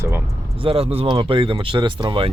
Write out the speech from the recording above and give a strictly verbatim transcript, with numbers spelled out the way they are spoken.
Вам. Зараз ми з вами перейдемо через трамвайні.